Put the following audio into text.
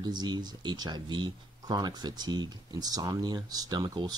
Disease, HIV, chronic fatigue, insomnia, stomach ulcers.